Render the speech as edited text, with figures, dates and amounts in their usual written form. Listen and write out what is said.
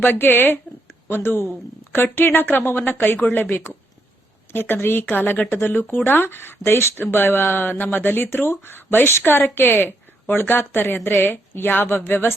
ಬಗ್ಗೆ ಒಂದು ಕಠಿಣ ಕ್ರಮವನ್ನ ಕೈಗೊಳ್ಳಲೇಬೇಕು. ಯಾಕಂದ್ರೆ ಈ ಕಾಲಘಟ್ಟದಲ್ಲೂ ಕೂಡ ನಮ್ಮ ದಲಿತರು ಬಹಿಷ್ಕಾರಕ್ಕೆ ಒಳಗಾಗ್ತಾರೆ ಅಂದ್ರೆ ಯಾವ ವ್ಯವಸ್ಥೆ.